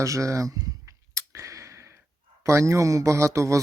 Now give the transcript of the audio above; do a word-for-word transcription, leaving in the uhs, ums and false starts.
По ньому багато.